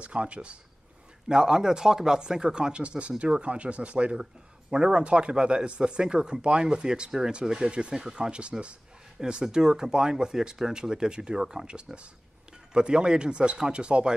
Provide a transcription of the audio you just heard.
Conscious. Now, I'm going to talk about thinker consciousness and doer consciousness later. Whenever I'm talking about that, it's the thinker combined with the experiencer that gives you thinker consciousness, and it's the doer combined with the experiencer that gives you doer consciousness. But the only agent that's conscious all by